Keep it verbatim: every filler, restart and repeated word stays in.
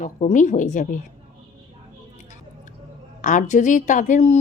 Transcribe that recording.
রকমই হয়ে যাবে। আর যদি তাদের।